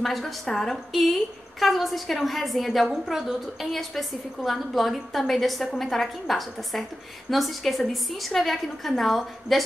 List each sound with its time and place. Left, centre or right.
0.0 s a woman's voice: centre